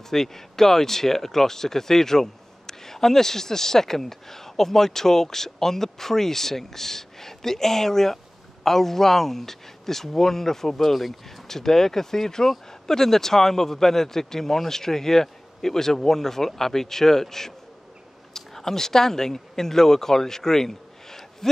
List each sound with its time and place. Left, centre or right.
0.1 s speech: centre